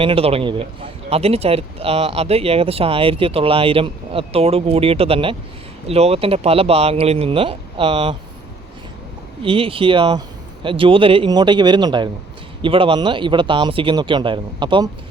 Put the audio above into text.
മെയിനായിട്ട് തുടങ്ങിയത്. അത് ഏകദേശം 1900-ത്തോട് കൂടിയിട്ട് തന്നെ ലോകത്തിന്റെ പല ഭാഗങ്ങളിൽ നിന്ന് ഈ ജൂതർ ഇങ്ങോട്ടേക്ക് വരുന്നുണ്ടായിരുന്നു. ഇവിടെ വന്ന് ഇവിടെ താമസിക്കുന്നൊക്കെ ഉണ്ടായിരുന്നു. അപ്പം.